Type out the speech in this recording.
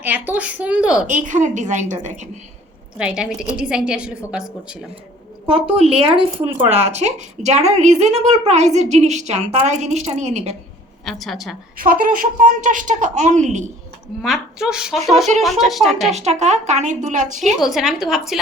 এত সুন্দর। এইখানের ডিজাইনটা দেখেন। রাইট, আমি এই ডিজাইনটি আসলে ফোকাস করছিলাম। কত লেয়ারে ফুল করা আছে। যারা রিজনেবল প্রাইসের জিনিস চান, তারা এই জিনিসটা নিয়ে নেবেন। আচ্ছা আচ্ছা 1750 টাকা অনলি। মাত্র 1750 টাকা। 1750 টাকা কানের দুল আছে। কি বলছেন? আমি তো ভাবছিলাম।